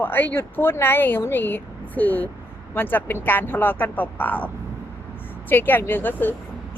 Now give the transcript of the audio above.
เอ้ยหยุดพูดนะอย่างนี้อย่างนี้คือมันจะเป็นการทะเลาะกันเปล่าๆ trick อย่างหนึ่งก็คือ